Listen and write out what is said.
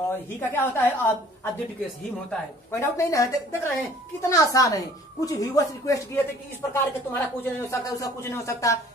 ही का क्या होता है? Objective case him होता है। कोई डाउट नहीं ना है? देख रहे हैं कितना आसान है। कुछ व्यूअर्स रिक्वेस्ट किए थे कि इस प्रकार के तुम्हारा कुछ नहीं हो सकता, उसका कुछ नहीं हो सकता।